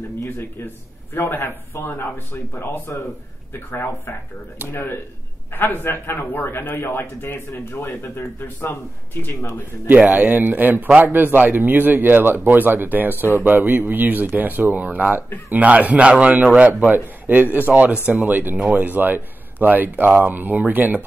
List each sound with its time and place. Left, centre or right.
1.1 s speech: left
10.0 s a man's voice: right